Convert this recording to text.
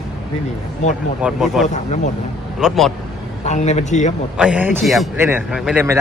ไม่มีหมดหมด หมดหมด ที่โทรถามแล้วหมดนะ รถหมด ตังค์ในบัญชีครับหมด เอ้ยเฉียบเล่นเนี่ยไม่เล่นไม่ได้